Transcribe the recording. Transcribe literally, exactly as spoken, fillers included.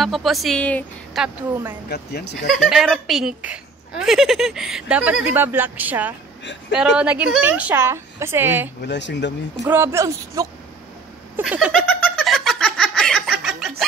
Ako po si Catwoman. Cat yan, si Cat yan. Pero pink. Dapat di ba black siya? Pero naging pink siya kasi Uy, wala siyang damit. Grabe ang look.